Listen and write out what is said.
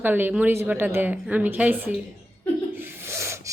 সকালে মরিচ বাটা দেয়, আমি খাইছি।